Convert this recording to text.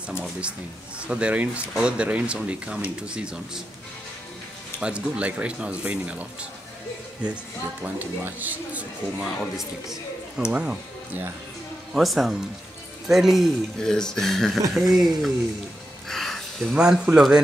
Some of these things. So the rains, although the rains only come in two seasons, but it's good. Like right now it's raining a lot. Yes. You're planting much, sukuma, all these things. Oh wow. Yeah. Awesome. Feli. Yes. Hey. The man full of